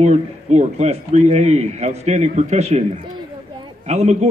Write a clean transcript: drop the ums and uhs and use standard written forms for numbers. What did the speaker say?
Award for Class 3A Outstanding Percussion, Alamogordo.